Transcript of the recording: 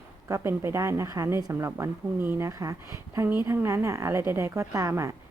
ก็เป็นไปได้นะคะ ในสำหรับวันพรุ่งนี้นะคะ ทั้งนี้ทั้งนั้นอ่ะอะไรใด ๆ ก็ตามอ่ะ